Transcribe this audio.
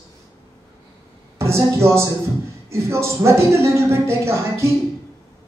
Present yourself. If you're sweating a little bit, take your hanky.